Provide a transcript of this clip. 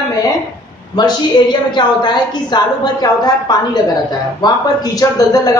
में क्या होता है कि सालों भर क्या होता है, पानी लगा रहता है, वहां पर कीचड़ दलदल लगा।